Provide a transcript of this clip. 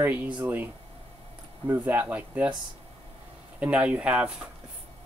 Very easily move that like this, and now you have